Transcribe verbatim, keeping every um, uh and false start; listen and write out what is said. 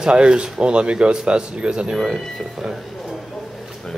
Tires won't let me go as fast as you guys anyway for the fire.